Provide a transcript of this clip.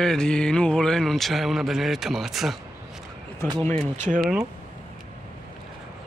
Di nuvole non c'è una benedetta mazza, perlomeno c'erano.